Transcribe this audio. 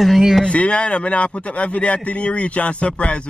See me, I know, I now put up a video till you reach and surprise.